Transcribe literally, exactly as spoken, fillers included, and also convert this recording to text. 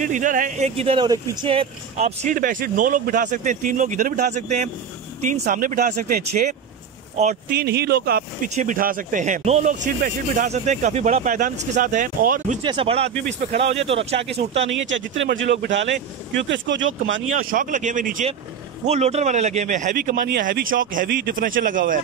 इधर है, एक इधर है और एक पीछे है। आप seat back seat नौ लोग बिठा सकते हैं, तीन लोग इधर बिठा सकते हैं, तीन सामने बिठा सकते हैं, छः और तीन ही लोग आप पीछे बिठा सकते हैं। नौ लोग seat back seat बिठा सकते हैं। काफी बड़ा पायदान इसके साथ है और मुझ जैसा बड़ा आदमी भी इस पर खड़ा हो जाए तो रक्षा आगे से उठता नहीं है, चाहे जितने मर्जी लोग बिठा लें, क्योंकि इसको जो कमानियाँ शौक लगे हुए नीचे वो लोडर वाले लगे हुए, heavy कमानियाँ, heavy shock, heavy differential लगा हुआ है।